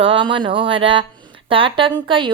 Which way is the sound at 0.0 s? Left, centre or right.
Right.